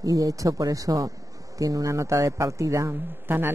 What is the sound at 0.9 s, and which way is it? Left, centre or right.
Speech, right.